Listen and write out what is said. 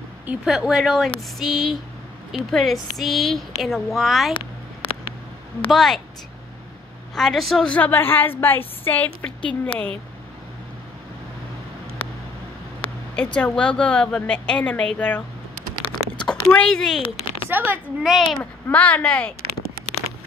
You put little and C, you put a C and a Y, but I just saw someone has my same freaking name. It's a logo of an anime girl. It's crazy. Someone's name, my name.